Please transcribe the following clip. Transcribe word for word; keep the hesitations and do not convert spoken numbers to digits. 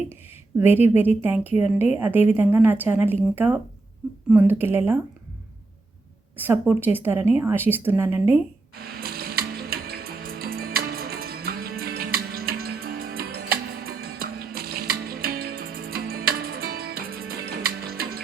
Very very thank you అండి. అదేవిధంగా నా ఛానల్ ఇంకా ముందుకెళ్ళేలా సపోర్ట్ చేస్తారని ఆశిస్తున్నానండి.